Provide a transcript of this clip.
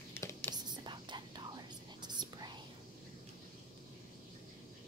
This is about $10 and it's a spray.